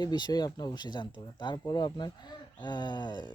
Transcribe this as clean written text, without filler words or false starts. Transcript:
বিষয়ে আপনার অবশ্যই জানতে হবে। তারপরেও আপনার।